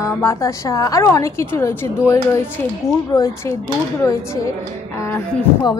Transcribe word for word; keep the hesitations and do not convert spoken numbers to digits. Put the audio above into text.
বাতাসা, আরও অনেক কিছু রয়েছে, দই রয়েছে, গুড় রয়েছে, দুধ রয়েছে।